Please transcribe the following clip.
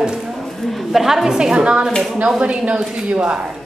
But how do we say anonymous? Nobody knows who you are.